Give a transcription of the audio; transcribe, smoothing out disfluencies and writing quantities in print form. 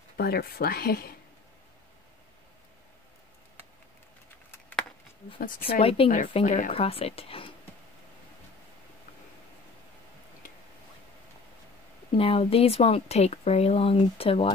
Butterfly. Let's try swiping your finger across it. Now these won't take very long to wash.